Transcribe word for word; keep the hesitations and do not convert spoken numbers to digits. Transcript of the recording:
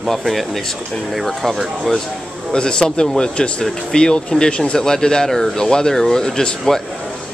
Muffing it, and they and they recovered. Was was it something with just the field conditions that led to that, or the weather, or just what?